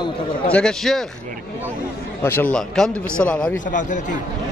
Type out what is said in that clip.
ازيك يا الشيخ؟ ما شاء الله. كم دي في الصلاة على الحبيب؟ 37.